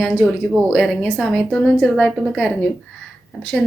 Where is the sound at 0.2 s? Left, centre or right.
Left.